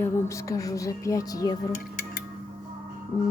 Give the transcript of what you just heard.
Я вам скажу, за 5 євро.